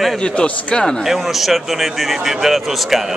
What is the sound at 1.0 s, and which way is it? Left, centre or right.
A man's voice, centre.